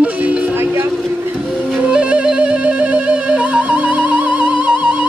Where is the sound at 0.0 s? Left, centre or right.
Right.